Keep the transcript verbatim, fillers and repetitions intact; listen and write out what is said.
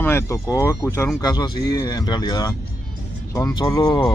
Me tocó escuchar un caso así en realidad. Son solo.